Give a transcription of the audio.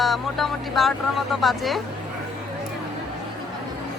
মোটামুটি 12টার মতো বাজে।